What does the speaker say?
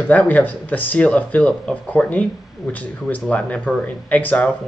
Of that, we have the seal of Philip of Courtenay, who is the Latin emperor in exile from